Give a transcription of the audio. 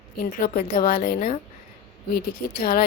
ఇంట్లో పెద్దవాళ్ళైనా వీటికి చాలా.